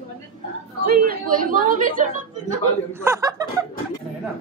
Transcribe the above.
उइ, भोलि मोमो बेच्न सक्छु। होइन।